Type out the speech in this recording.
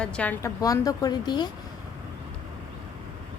জালটা বন্ধ করে দিয়ে।